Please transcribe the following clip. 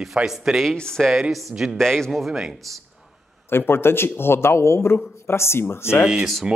E faz 3 séries de 10 movimentos. Então é importante rodar o ombro para cima, certo? Isso,